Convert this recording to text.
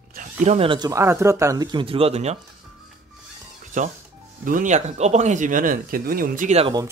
자, 이러면은 좀 알아들었다는 느낌이 들거든요. 그죠? 눈이 약간 꺼벙해지면은 이렇게 눈이 움직이다가.